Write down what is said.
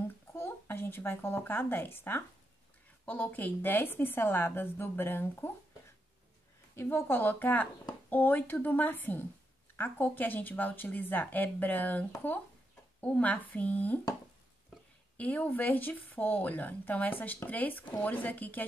A gente vai colocar 10, tá? Coloquei 10 pinceladas do branco e vou colocar 8 do marfim. A cor que a gente vai utilizar é branco, o marfim e o verde folha. Então, essas três cores aqui que a